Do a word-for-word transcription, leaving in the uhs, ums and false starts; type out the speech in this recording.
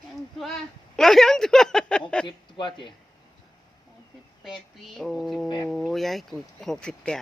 ยังตัว เอายังตัว หกสิบกว่าติ หกสิบแปดปี โอ้ยายกูหกสิบแปด